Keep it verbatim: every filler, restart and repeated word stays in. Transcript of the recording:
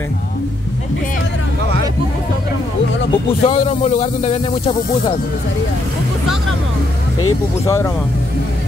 Pupusódromo, lugar donde venden muchas pupusas. Pupusódromo. Sí, pupusódromo.